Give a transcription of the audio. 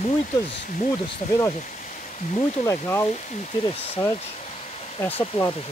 Muitas mudas, tá vendo, gente? Muito legal, interessante essa planta, gente.